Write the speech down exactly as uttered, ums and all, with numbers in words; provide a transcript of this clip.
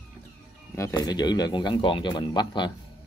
Nó thì nó giữ lại con rắn con cho mình bắt thôi.